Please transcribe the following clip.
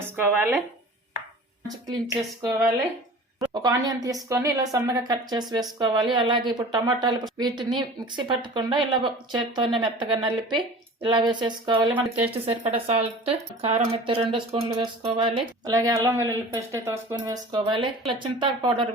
వేసుకోవాలి. మంచి క్లీన్ చేసుకోవాలి. ఒక ఆనియన్ తీసుకొని ఇలా సన్నగా కట్ చేసి వేసుకోవాలి. అలాగే ఇప్పుడు టమాటాలు వీటిని మిక్సీ పట్టకుండా ఇలా చేత్తోనే మెత్తగా నలిపి ఇలా వేసేసుకోవాలి. మన టేస్ట్ సరిపడా సాల్ట్, కారం అయితే 2 స్పూన్లు వేసుకోవాలి. అలాగే అల్లం వెల్లుల్లి పేస్ట్ అయితే 1 స్పూన్ వేసుకోవాలి. ఇలా చింతాకు పౌడర్.